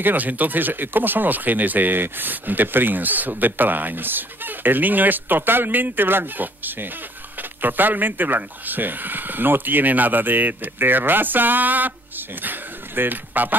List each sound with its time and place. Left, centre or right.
0.0 s speech: right